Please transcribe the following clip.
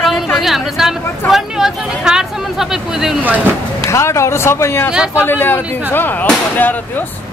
आउनुभयो कि हाम्रो सामान ओढ्ने ओछ्याउने खाटसम्म सबै पुगिदिनु भयो। खाटहरू सबै यहाँ छ, कसले ल्याएर दिन्छ? अब ल्याएर दियोस्।